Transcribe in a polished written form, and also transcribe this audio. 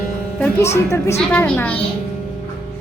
তোর পিসি পারে না।